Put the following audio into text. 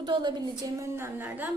Bu da alabileceğim önlemlerden.